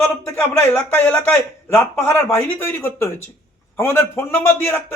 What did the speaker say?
তরফ থেকে আমরা এলাকায় এলাকায় রাত পাহারার বাহিনী তৈরি করতে হয়েছে, আমাদের ফোন নাম্বার দিয়ে রাখতে।